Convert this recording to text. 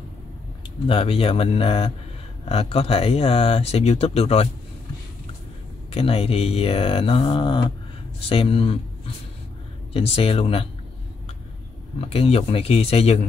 Rồi bây giờ mình có thể xem YouTube được rồi. Cái này thì nó xem trên xe luôn nè. Mà cái ứng dụng này khi xe dừng.